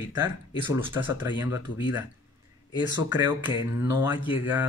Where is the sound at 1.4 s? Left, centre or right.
Left.